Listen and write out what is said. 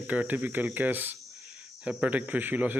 Typical case hepatic fasciolosis.